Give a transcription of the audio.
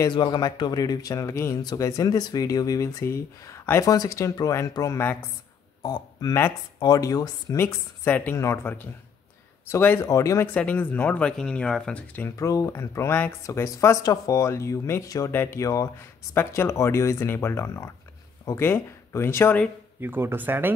Guys, welcome back to our YouTube channel again. So guys, in this video we will see iPhone 16 Pro and Pro Max audio mix setting not working. So guys, audio mix setting is not working in your iPhone 16 Pro and Pro Max. So guys, first of all, you make sure that your spatial audio is enabled or not. Okay, to ensure it, you go to settings.